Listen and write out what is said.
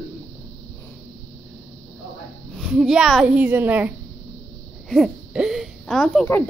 Yeah, he's in there. I don't think our